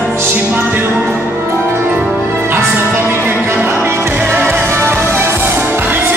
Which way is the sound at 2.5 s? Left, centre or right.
Right.